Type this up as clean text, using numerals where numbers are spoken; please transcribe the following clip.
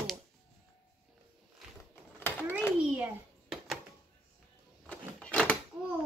3.